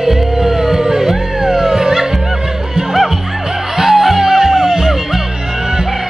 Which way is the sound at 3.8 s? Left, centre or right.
Centre.